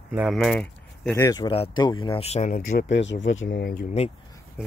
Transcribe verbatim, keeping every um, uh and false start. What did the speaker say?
Know what I mean? It is what I do, you know what I'm saying? The drip is original and unique. You